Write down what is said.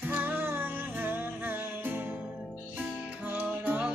ขอร้อง